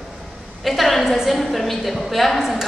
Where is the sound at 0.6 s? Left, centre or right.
Centre.